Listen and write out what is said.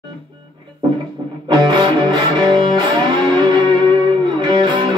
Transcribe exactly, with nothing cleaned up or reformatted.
(no speech)